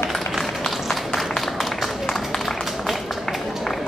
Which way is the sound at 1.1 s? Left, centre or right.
Centre.